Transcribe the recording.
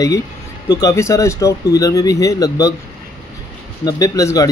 तो काफ़ी सारा stock two wheeler में भी है, लगभग 90 प्लस गाड़ी।